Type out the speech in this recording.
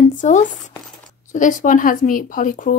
Pencils. So this one has me polychrome.